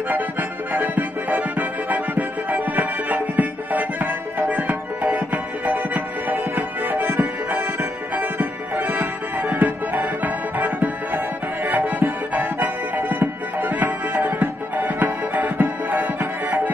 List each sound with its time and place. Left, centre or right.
0.1 s music: right